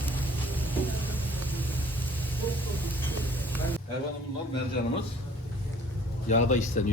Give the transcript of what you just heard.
Efendim bunlar mercanımız. Yağda isteniyor.